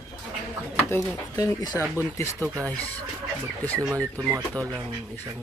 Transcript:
Ito yung isa, buntis to guys. Buntis naman ito mga tol ang isang.